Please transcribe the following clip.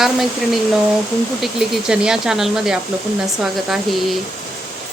मैत्रिणींनो, कुंकू टिकली किचन या चॅनलमध्ये आपलं पुन्हा स्वागत आहे.